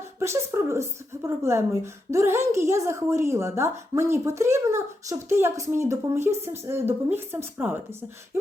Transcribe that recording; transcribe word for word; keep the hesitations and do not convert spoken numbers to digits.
Прийшли з проб- з проблемою. Дорогенький, я захворіла, да? Мені потрібно, щоб ти якось мені допоміг з цим, допоміг з цим справитися. І